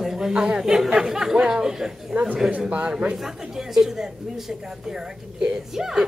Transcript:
I have, well, not so much the bottom, right? If I could dance to that music out there, I can do this. It